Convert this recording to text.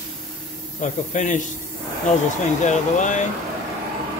Cycle finished, nozzle swings out of the way.